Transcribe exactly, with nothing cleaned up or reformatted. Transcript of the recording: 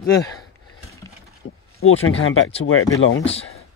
The watering can back to where it belongs.